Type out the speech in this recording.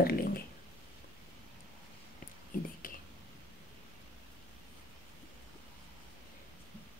कर लेंगे। ये देखिए,